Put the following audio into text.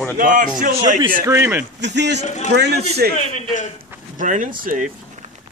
No, she'll like She'll be screaming. The thing is, Brandon's safe. Screaming, dude. Brandon's safe.